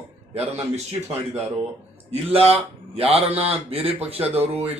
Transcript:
ಯಾರನ್ನ ಮಿಸ್ಚೀಫ್ ಮಾಡಿದಾರೋ, ಇಲ್ಲ ಯಾರನ್ನ ಬೇರೆ ಪಕ್ಷದವರು.